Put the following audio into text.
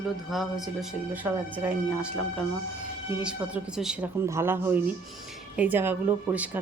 ধোয়া হয়েছিল সেগুলো সব এক জায়গায় নিয়ে আসলাম, কারণ জিনিসপত্র কিছু সেরকম ঢালা হয়নি। এই জায়গাগুলো পরিষ্কার।